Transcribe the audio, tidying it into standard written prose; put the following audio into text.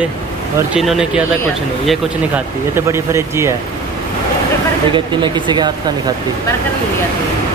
और चीनों ने किया था कुछ नहीं, ये कुछ नहीं खाती, ये तो बड़ी फरेजी है, ये कहती मैं किसी के हाथ का नहीं खाती। बर्गर नहीं लिया।